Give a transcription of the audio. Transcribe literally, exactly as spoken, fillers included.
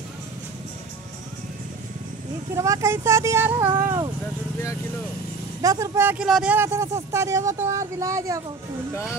ये खीरवा कैसा दिया रहा हो? दस रुपया किलो। दस रुपया किलो दे रहा, थोड़ा सस्ता देबो तो और बिला जाबो। का?